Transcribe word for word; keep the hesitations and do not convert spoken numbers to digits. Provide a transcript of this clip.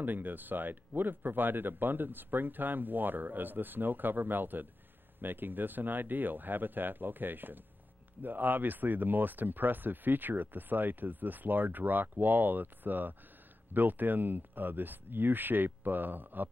This site would have provided abundant springtime water as the snow cover melted, making this an ideal habitat location. Obviously, the most impressive feature at the site is this large rock wall that's uh, built in uh, this U-shape uh, up.